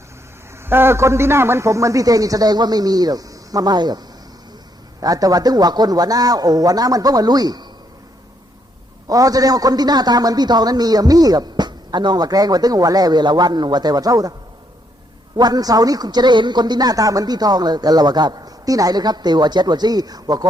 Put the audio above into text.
คนที่หน้าเหมือนผมเหมือนพี่เท่งนี่แสดงว่าไม่มีหรอก ไม่ครับ แต่ว่าถึงว่าคนว่าหน้า โอ้ ว่าหน้าเหมือนผมว่าลุย อ๋อ แสดงว่าคนที่หน้าตาเหมือนพี่ทองนั้นมีอะ มีครับ อันน้องว่าแกล้งว่าถึงว่าแลเวลาวัน ว่าแต่ว่าเสาร์นะ วันเสาร์นี้คุณจะได้เห็นคนที่หน้าตาเหมือนพี่ทองเลย กันละวะครับ ที่ไหนเลยครับ แต่ว่าเจ็ดว่าสี่ ว่า